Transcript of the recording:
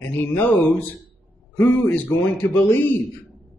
And he knows who is going to believe.